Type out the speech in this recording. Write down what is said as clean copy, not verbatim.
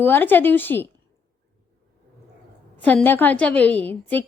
गुरुवारच्या दिवशी संध्याकाळच्या वेळी जे.